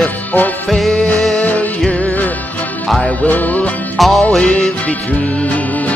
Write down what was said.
Or failure, I will always be true.